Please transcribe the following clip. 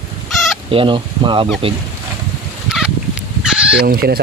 Yan o, mga kabukid. Yung sinasabi.